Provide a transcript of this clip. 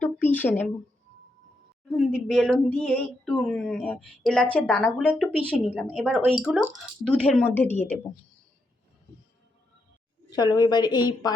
একটু পিষে নেব। বেলুন দিয়ে একটু এলাচের দানাগুলো একটু পিষে নিলাম। এবার ওইগুলো দুধের মধ্যে দিয়ে দেবো। চলো এবার এই।